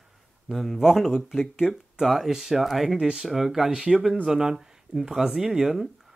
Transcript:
einen Wochenrückblick gibt, da ich ja eigentlich gar nicht hier bin, sondern in Brasilien.